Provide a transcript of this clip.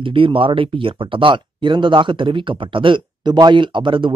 திடீர் மாரடைப்பு ஏற்பட்டதால் இறந்ததாக தெரிவிக்கப்பட்டது. துபாயில் அவரது.